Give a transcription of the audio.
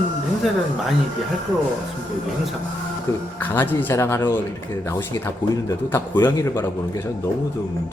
행사장이 많이 이게 할 것 같습니다. 이게 행사가. 그 강아지 자랑하러 이렇게 나오신 게 다 보이는데도 다 고양이를 바라보는 게 저는 너무 좀.